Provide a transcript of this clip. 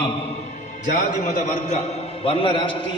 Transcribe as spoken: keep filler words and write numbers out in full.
ജാതി, മത, വർഗ, വർണ്ണ, രാഷ്ട്രീയ.